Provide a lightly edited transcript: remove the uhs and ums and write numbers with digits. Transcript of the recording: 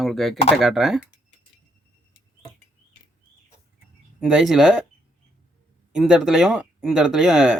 உங்களுக்கு கிட்ட காட்டுறேன். இந்த ஐசியில் இந்த இடத்துலையும் இந்த இடத்துலையும்.